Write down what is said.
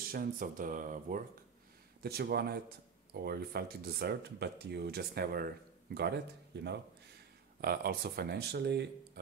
Of the work that you wanted or you felt you deserved, but you just never got it, you know. Also financially,